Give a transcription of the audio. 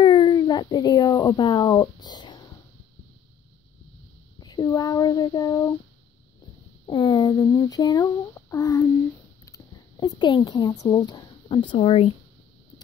That video about 2 hours ago, the new channel, it's getting canceled. I'm sorry.